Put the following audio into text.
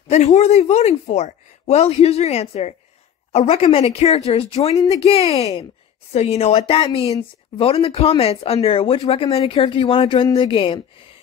Then who are they voting for? Well, here's your answer. A recommended character is joining the game! So you know what that means. Vote in the comments under which recommended character you want to join the game.